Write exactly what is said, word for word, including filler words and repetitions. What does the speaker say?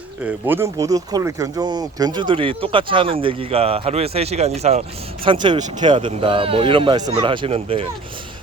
예, 모든 보더콜리 견종, 견주들이 똑같이 하는 얘기가 하루에 세 시간 이상 산책을 시켜야 된다, 뭐 이런 말씀을 하시는데.